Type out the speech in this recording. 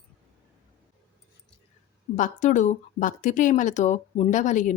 భక్తుడు భక్తి ప్రేమలతో ఉండవలయును.